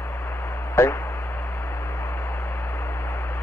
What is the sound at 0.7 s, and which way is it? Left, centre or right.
Speech, left.